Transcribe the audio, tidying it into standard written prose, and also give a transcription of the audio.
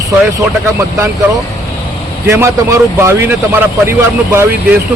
100% મતદાન કરો, જેમાં તમારું ભાવિ ને તમારા પરિવારનું ભાવિ, દેશનું.